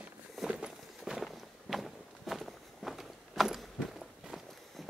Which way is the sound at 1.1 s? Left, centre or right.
Centre.